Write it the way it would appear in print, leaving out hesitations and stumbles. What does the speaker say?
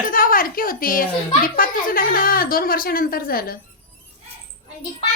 तू तेव्हा बारकी होती. दीपा, तुझं लग्न 2 वर्षानंतर झालं. आणि.